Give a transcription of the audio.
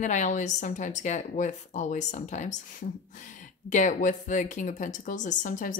That I always sometimes get with the King of Pentacles is sometimes